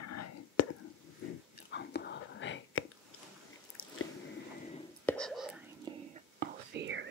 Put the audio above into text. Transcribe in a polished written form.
Uit anderhalve week. Dus we zijn nu al 4.